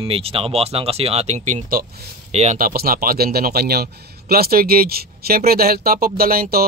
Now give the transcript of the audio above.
Image. Nakabukas lang kasi yung ating pinto. Ayan, tapos napakaganda ng kanyang cluster gauge. Syempre dahil top of the line to,